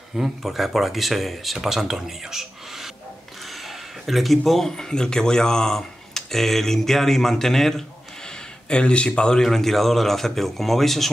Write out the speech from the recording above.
Porque por aquí se pasan tornillos. El equipo del que voy a limpiar y mantener el disipador y el ventilador de la CPU. Como veis, es